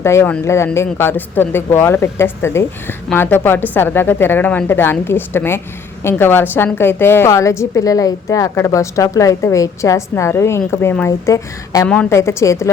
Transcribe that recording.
ఉండలేదండి, ఇంకా అరుస్తుంది, గోల పెట్టేస్తుంది. మాతో పాటు సరదాగా తిరగడం అంటే దానికి ఇష్టమే. ఇంకా వర్షానికైతే కాలేజీ పిల్లలు అయితే అక్కడ బస్ స్టాప్లో అయితే వెయిట్ చేస్తున్నారు. ఇంకా మేమైతే అమౌంట్ అయితే చేతిలో.